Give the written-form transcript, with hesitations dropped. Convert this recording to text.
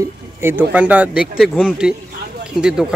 এই দোকানটা দেখতে ঘুমটি, কিন্তু দোকান।